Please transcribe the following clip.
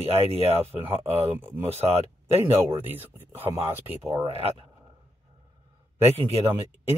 The IDF and Mossad, they know where these Hamas people are at. They can get them.